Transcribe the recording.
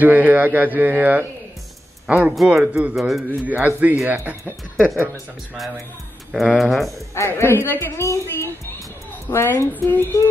You in here? I got you in here. I'm recording too, so I see ya. I promise I'm smiling. Uh-huh. All right, ready? Look at me, see. 1, 2, 3.